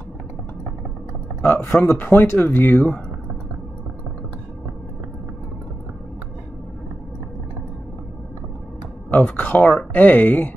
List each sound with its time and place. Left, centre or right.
1.4 s speech: left
9.1 s speech: left